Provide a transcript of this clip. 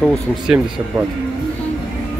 Соусом 70 бат.